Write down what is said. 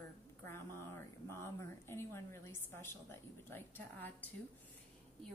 Grandma or your mom or anyone really special that you would like to add to. You.